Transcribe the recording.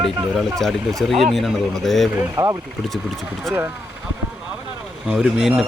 ഒരാൾ ചാടിയിട്ട് ചെറിയ മീനാണ് തോന്നുന്നത്. അതേ പോകണം, പിടിച്ചു പിടിച്ചു പിടിച്ചു. ആ ഒരു മീനിനെ.